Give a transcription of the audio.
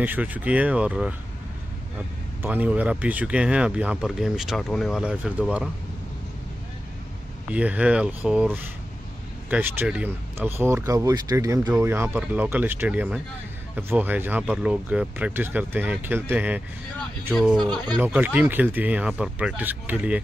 Finish हो चुकी है और अब पानी वगैरह पी चुके हैं। अब यहाँ पर गेम स्टार्ट होने वाला है फिर दोबारा। ये है अल-खोर का स्टेडियम। अल-खोर का वो स्टेडियम जो यहाँ पर लोकल स्टेडियम है वो है, जहाँ पर लोग प्रैक्टिस करते हैं, खेलते हैं। जो लोकल टीम खेलती है यहाँ पर प्रैक्टिस के लिए।